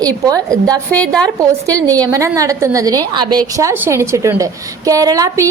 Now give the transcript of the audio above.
ഇപ്പോൾ ദഫേദാർ പോസ്റ്റിൽ നിയമനം നടത്തുന്നതിന് അപേക്ഷ ക്ഷണിച്ചിട്ടുണ്ട്. കേരള.